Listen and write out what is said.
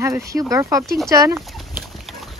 I have a few Burf Orpington.